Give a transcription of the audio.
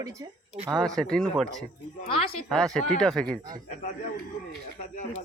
হ্যাঁ, সেটি নু পড়ছে। হ্যাঁ, সেটিটা ফেঁকে দিচ্ছি।